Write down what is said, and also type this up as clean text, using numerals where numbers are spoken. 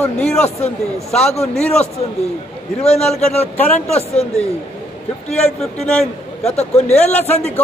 నీరు వస్తుంది, సాగు నీరు వస్తుంది, 24 గంటల కరెంట్ వస్తుంది. 58, 59 గత కొన్నేళ్ల సంధి.